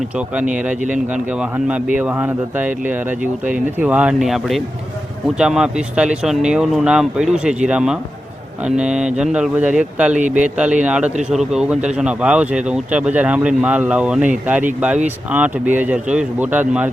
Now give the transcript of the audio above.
ચોકાની હરાજી લઈને, કારણ કે વાહનમાં બે વાહન જ હતા એટલે હરાજી ઉતારી નથી વાહનની. આપણે ઊંચામાં 4590નું નામ પડ્યું છે જીરામાં અને જનરલ બજાર 41, 42 અને 3800 રૂપિયા, 3900ના ભાવ છે. તો ઊંચા બજાર સાંભળીને માલ લાવો નહીં. તારીખ 22/8/2024, બોટાદ માર્કેટ.